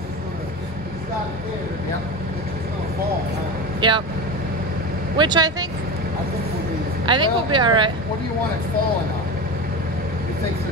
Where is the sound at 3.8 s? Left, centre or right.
Centre.